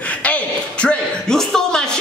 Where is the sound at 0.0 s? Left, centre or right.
Centre.